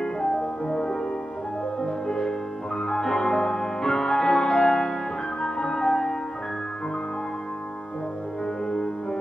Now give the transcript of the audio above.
(no speech)